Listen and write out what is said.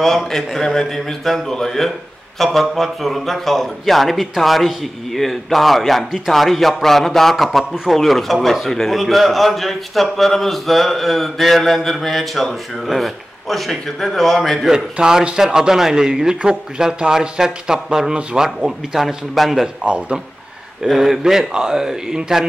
Devam ettiremediğimizden dolayı kapatmak zorunda kaldık. Yani bir tarih daha, yani bir tarih yaprağını daha kapatmış oluyoruz bu vesileyle Bunu da ancak kitaplarımızla değerlendirmeye çalışıyoruz. Evet. O şekilde devam ediyoruz. Evet, tarihsel Adana ile ilgili çok güzel tarihsel kitaplarınız var. Bir tanesini ben de aldım. Evet. Ve internet